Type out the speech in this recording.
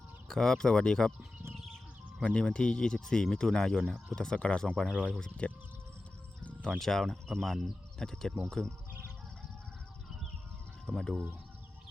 ครับ สวัสดีครับ วันนี้วันที่ 24 มิถุนายนนะพุทธศักราช 2567 ตอนเช้านะ ประมาณน่าจะ7โมงครึ่งก็มาดู